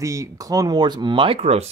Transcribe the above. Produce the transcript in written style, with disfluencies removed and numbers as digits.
The Clone Wars Micro